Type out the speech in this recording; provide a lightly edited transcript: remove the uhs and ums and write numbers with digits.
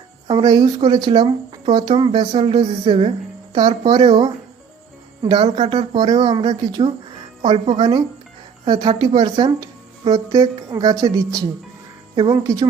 আমরা ইউজ করেছিলাম প্রথম বেসাল ডোজ হিসেবে। তারপরেও ডাল কাটার পরেও আমরা কিছু অল্পখানিক 30% প্রত্যেক গাছে দিচ্ছি এবং কিছু।